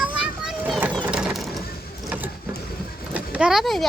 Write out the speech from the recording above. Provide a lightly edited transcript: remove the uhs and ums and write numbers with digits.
घरात आहे.